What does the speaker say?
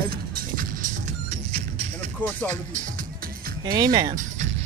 And of course, all of you. Amen.